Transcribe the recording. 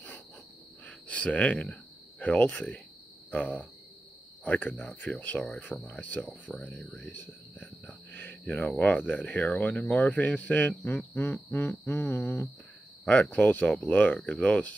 Sane, healthy. I could not feel sorry for myself for any reason. And you know what? That heroin and morphine thing, I had close-up look at those.